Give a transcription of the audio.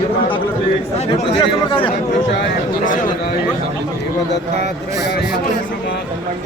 देवदत्तात्रयाय नमो नमः.